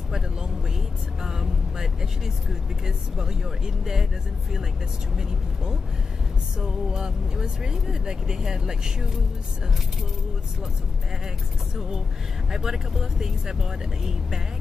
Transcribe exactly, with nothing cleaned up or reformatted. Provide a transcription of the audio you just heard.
Quite a long wait, um, but actually it's good because while you're in there, it doesn't feel like there's too many people. So um, it was really good. Like they had like shoes, uh, clothes, lots of bags. So I bought a couple of things. I bought a bag.